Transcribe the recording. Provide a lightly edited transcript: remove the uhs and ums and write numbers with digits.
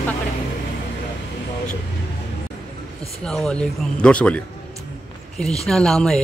अस्सलाम वालेकुम। जोर से बोलिए। कृष्णा नाम है।